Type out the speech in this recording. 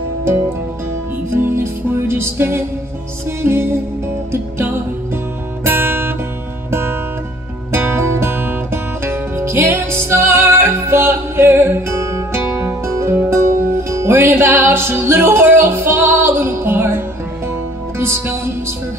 Even if we're just dancing in the dark. You can't start a fire worrying about your little world falling apart. This gun's for